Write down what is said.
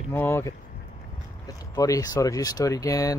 More, get the body sort of used to it again.